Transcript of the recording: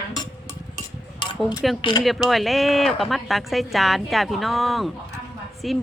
ปรุงเครื่องปรุงเรียบร้อยแล้วก็มาตักใส่จานจ้าพี่น้อง ซิม